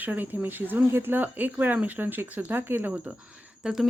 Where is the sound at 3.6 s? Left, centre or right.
Centre.